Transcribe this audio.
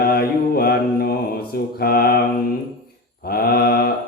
อายุ วัณโณ สุขัง พะ